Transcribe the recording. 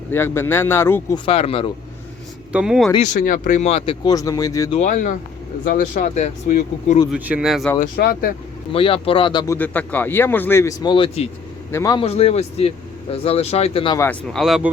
Якби не на руку фермеру. Тому рішення приймати кожному індивідуально, залишати свою кукурудзу чи не залишати. Моя порада буде така: є можливість — молотіть, нема можливості — залишайте на весну. Але